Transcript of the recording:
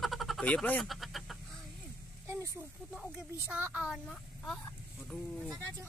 Keuyeup lain. Ini suruputna oge bisaan, mak. Ah. Aduh. Cacing.